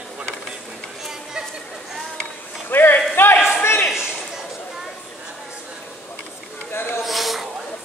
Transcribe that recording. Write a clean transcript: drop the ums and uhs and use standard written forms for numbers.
Clear it. Nice finish! That elbow.